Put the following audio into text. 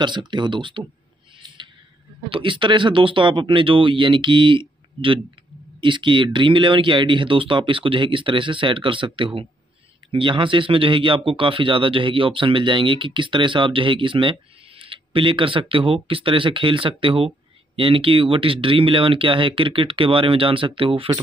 कर सकते हो दोस्तों। तो इस तरह से दोस्तों आप अपने जो यानी कि जो इसकी ड्रीम 11 की आईडी है दोस्तों, आप इसको जो है इस तरह से सेट कर सकते हो। यहाँ से इसमें जो है कि आपको काफ़ी ज़्यादा जो है कि ऑप्शन मिल जाएंगे कि किस तरह से आप जो है कि इसमें प्ले कर सकते हो, किस तरह से खेल सकते हो, यानी कि what is dream 11 क्या है, क्रिकेट के बारे में जान सकते हो,